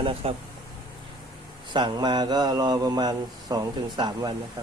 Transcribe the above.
นะครับ สั่งมาก็รอประมาณ 2-3 วันนะครับ